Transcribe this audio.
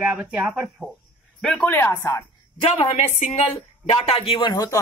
गया बच्चे यहाँ पर 4। बिल्कुल ही आसान। जब हमें single data given हो तो।